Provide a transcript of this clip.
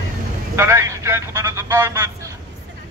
Now, ladies and gentlemen, at the moment,